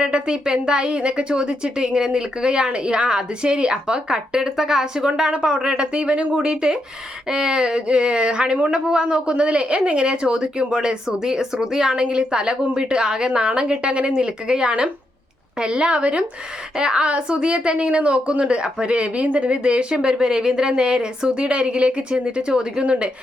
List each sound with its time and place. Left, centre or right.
0.0 s a woman's voice: right